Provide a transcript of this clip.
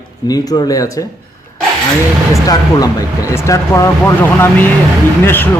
নিউট্রালে আছে। আমি স্টার্ট করলাম বাইকটা। স্টার্ট করার পর যখন আমি ইগনিশন